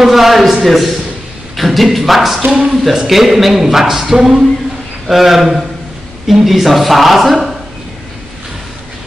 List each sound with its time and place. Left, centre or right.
0.0 s speech: centre
2.4 s speech: right
2.7 s speech: centre